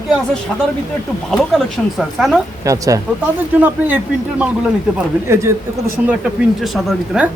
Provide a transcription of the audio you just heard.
আছে সাদার ভিতরে একটু ভালো কালেকশন স্যার, তাই না? আচ্ছা, তো তাদের জন্য আপনি এই প্রিন্টের মালগুলো নিতে পারবেন। এই যে কত সুন্দর একটা প্রিন্টের সাদার ভিতরে, হ্যাঁ?